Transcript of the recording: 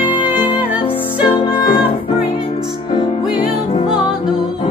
So my friends will follow.